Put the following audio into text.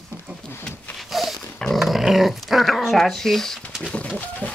Shashi.